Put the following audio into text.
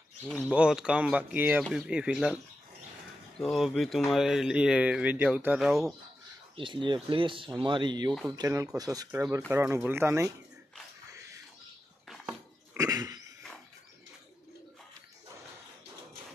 बहुत काम बाकी है अभी भी फ़िलहाल। तो अभी तुम्हारे लिए वीडियो उतार रहा हूँ, इसलिए प्लीज़ हमारी यूट्यूब चैनल को सब्सक्राइबर करवाना भूलता नहीं।